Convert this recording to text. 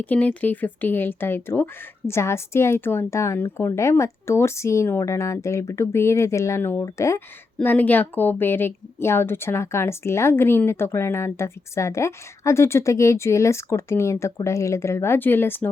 ಅದಕ್ಕೇ 350 ಹೇಳ್ತಾಯಿದ್ರು. ಜಾಸ್ತಿ ಆಯಿತು ಅಂತ ಅಂದ್ಕೊಂಡೆ. ಮತ್ತು ತೋರಿಸಿ ನೋಡೋಣ ಅಂತ ಹೇಳ್ಬಿಟ್ಟು ಬೇರೆದೆಲ್ಲ ನೋಡಿದೆ. ನನಗೆ ಯಾಕೋ ಬೇರೆ ಯಾವುದು ಚೆನ್ನಾಗಿ ಕಾಣಿಸ್ಲಿಲ್ಲ, ಗ್ರೀನ್ನೇ ತೊಗೊಳ್ಳೋಣ ಅಂತ ಫಿಕ್ಸ್ ಆದೆ. ಅದ್ರ ಜೊತೆಗೆ ಜ್ಯುವೆಲರ್ಸ್ ಕೊಡ್ತೀನಿ ಅಂತ ಕೂಡ ಹೇಳಿದ್ರಲ್ವ, ಜ್ಯುವೆಲರ್ಸ್.